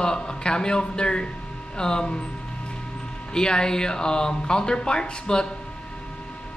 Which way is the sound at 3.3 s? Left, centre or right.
Centre.